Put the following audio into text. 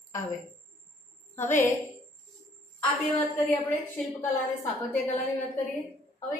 આવે. હવે આ બે વાત કરીએ આપણે, શિલ્પકલા અને સ્થાપત્ય કલાની વાત કરીએ. હવે.